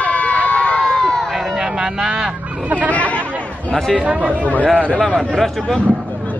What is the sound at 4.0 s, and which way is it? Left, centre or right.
Speech, right.